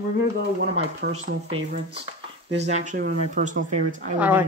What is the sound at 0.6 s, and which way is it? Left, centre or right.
Speech, right.